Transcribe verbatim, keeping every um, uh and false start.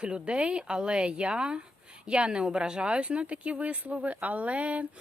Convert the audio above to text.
Людей, але я, я не ображаюсь на такі вислови, але.